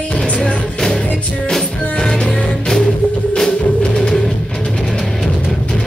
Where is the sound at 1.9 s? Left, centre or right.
Centre.